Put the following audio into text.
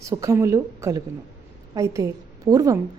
సుఖములు కలుగును. అయితే పూర్వం